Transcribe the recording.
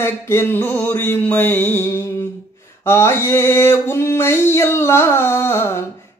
எனக்கென்னுரிமை ஆயே உன்னை எல்லாம்.